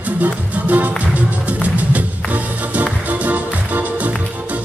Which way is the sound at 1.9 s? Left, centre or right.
Right.